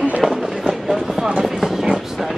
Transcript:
Jag vet fan, det finns ljus där.